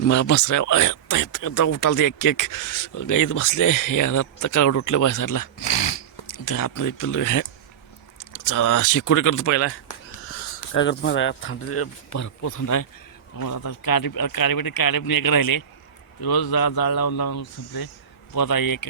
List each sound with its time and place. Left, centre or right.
0.1 s speech: left